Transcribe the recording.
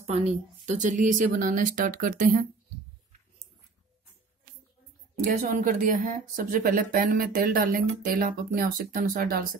पानी। तो चलिए इसे बनाना स्टार्ट करते हैं। गैस ऑन कर दिया है। सबसे पहले पैन में तेल डालेंगे। तेल आप अपनी आवश्यकता अनुसार डाल सकते।